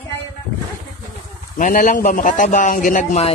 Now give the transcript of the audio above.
May na lang ba makatabang ginagmay.